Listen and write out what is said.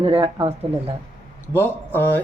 അവസ്ഥയിലല്ല. അപ്പോൾ.